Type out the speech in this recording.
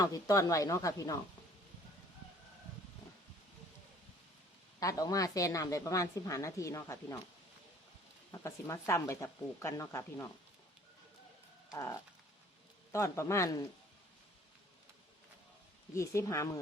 ที่ต้อนไว้เนาะค่ะพี่น้อง ตัดออกมาแช่น้ำไปประมาณ15 นาทีเนาะค่ะพี่น้อง แล้วก็สิมาซ้ำไปถ้าปลูกกันเนาะค่ะพี่น้อง ตอนประมาณ25 มื้อ